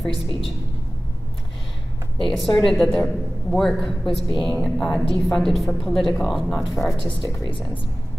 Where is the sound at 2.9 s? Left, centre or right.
Centre.